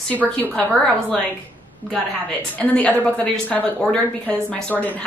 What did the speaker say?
Super cute cover. I was like, gotta have it. And then the other book that I just kind of like ordered because my store didn't